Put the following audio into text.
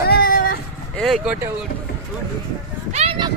ए गोट्या, उठ उठ.